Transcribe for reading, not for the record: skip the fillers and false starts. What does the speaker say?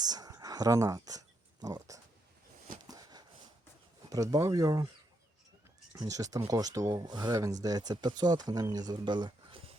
Гранат. От. Придбав його. Він щось там коштував гривень, здається, 500. Вони мені зробили.